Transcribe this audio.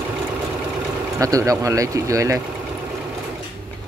Nó tự động là lấy chỉ dưới lên.